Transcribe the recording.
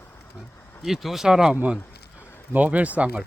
이 두 사람은 노벨상을